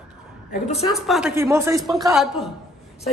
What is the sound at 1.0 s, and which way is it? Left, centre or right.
A woman's voice, centre.